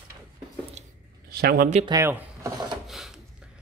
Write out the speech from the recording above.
Sản phẩm tiếp theo.